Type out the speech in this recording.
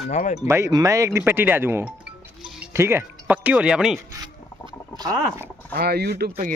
भाई, मैं एक दिन पेटी ले दूंगा, ठीक है? पक्की हो रही है अपनी। हाँ। हाँ, यूट्यूब पे।